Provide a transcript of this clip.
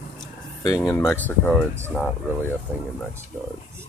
Thing in Mexico. It's not really a thing in Mexico. It's